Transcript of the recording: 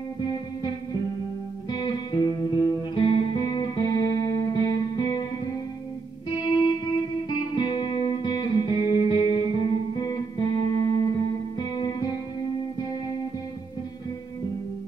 (no speech)